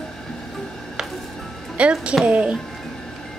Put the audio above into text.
Okay.